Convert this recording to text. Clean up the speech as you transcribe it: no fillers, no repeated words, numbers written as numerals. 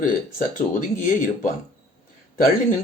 சற்று ஒதுங்கியே இருப்பான். தள்ளி.